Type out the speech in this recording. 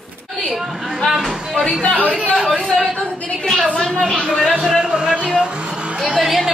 Ahorita Beto se tiene que ir a la Walmart porque va a hacer algo rápido. Ahorita viene.